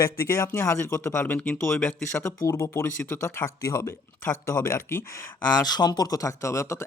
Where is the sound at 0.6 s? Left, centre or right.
Left.